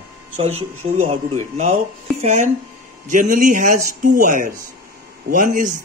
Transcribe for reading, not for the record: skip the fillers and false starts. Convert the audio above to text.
So I'll show you how to do it. Now, fan generally has two wires. One is